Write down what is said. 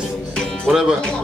Whatever.